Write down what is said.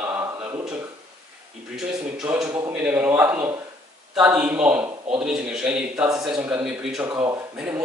na ručak i pričali smo i, čoveče, koliko mi je neverovatno, tad je imao određene želje i tad se sećam kad mi je pričao kao, mene.